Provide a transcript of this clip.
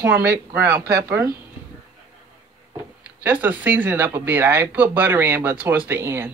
McCormick ground pepper. Just to season it up a bit. I put butter in, but towards the end.